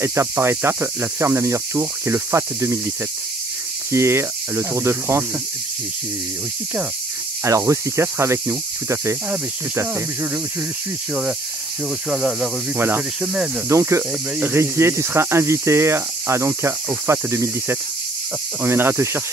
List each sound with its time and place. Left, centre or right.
0.0 s speech: right
3.9 s speech: right
7.4 s speech: right
12.1 s speech: centre
12.7 s speech: right